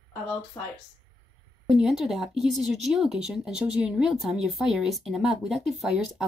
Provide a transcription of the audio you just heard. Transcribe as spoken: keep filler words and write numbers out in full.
About fires. When you enter the app, it uses your geolocation and shows you in real time your fire is in a map with active fires.